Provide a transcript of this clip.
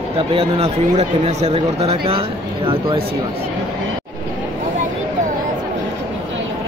Está pegando unas figuras que me hace recortar acá, autoadhesivas.